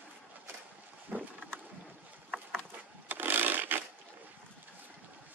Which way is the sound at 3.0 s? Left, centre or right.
Right.